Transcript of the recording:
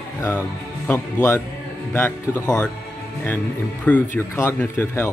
Pump blood back to the heart and improves your cognitive health.